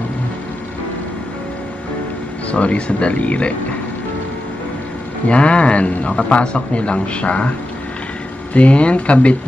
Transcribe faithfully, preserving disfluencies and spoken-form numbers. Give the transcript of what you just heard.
Sorry sa daliri. Yan. O, papasok nyo lang siya. Then, kabit.